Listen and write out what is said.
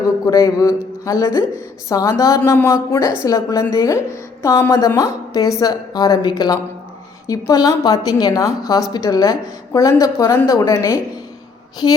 குறைவு அல்லது சாதாரணமாக கூட சில குழந்தைகள் தாமதமாக பேச ஆரம்பிக்கலாம். இப்போல்லாம் பார்த்தீங்கன்னா ஹாஸ்பிட்டலில் குழந்தை பிறந்த உடனே.